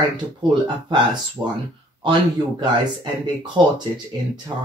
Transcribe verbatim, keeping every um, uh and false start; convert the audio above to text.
To pull a fast one on you guys, and they caught it in time.